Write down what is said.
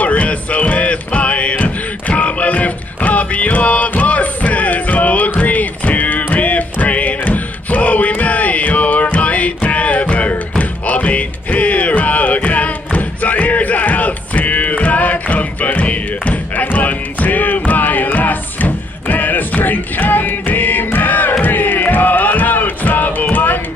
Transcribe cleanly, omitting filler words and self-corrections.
Wrestle with mine. Come a lift up your voices, oh, grieve to refrain, for we may or might never all meet here again. So here's a health to the company, and one to my lass. Let us drink and be merry all out of one.